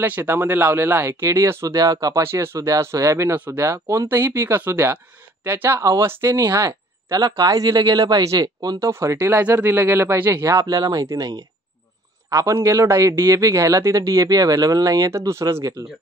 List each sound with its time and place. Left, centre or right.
0.0 s speech: right
2.2 s speech: right
8.7 s speech: right
10.4 s speech: right
12.3 s speech: right
15.8 s speech: right